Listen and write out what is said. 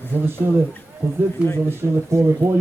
Залишили позиції, залишили поле бою.